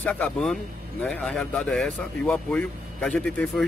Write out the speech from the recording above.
Se acabando, né? A realidade é essa, e o apoio que a gente tem foi